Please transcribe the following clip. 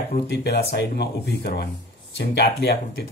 આકૃતિ પેલા સાઈડમાં ઊભી કરવાની, જેમ કે આટલી આકૃતિ.